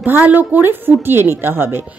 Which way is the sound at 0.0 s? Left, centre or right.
Right.